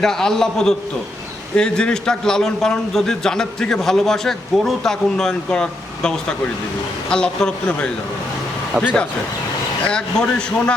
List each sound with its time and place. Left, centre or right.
0.0 s a man's voice: centre
8.8 s a man's voice: left